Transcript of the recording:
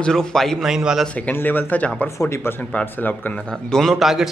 059 वाला second level था जहां पर 40% part sell out करना था। दोनों टारगेट्स।